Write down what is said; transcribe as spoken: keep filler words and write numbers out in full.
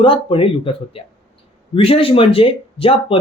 मुरादपणे लुटत होत्या. विशेष म्हणजे ज्या.